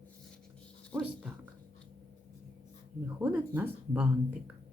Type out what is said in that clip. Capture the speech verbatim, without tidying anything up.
Ось так. Виходить у нас бантик.